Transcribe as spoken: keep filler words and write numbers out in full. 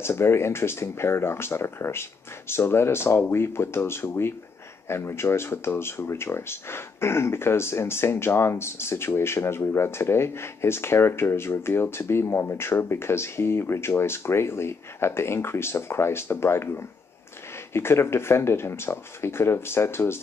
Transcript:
It's a very interesting paradox that occurs. So let us all weep with those who weep and rejoice with those who rejoice. Because in Saint John's situation, as we read today, his character is revealed to be more mature because he rejoiced greatly at the increase of Christ, the bridegroom. He could have defended himself. He could have said to his